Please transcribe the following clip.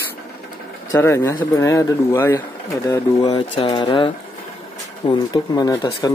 Caranya sebenarnya ada dua ya, ada dua cara untuk menetaskan.